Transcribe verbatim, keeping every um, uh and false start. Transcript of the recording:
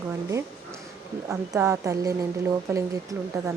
అండి అంతా తల్లినండి. లోపల ఇంక ఇట్లా ఉంటుంది.